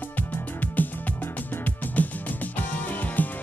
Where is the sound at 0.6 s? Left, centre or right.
Left.